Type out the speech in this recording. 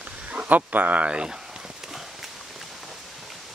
Oppai.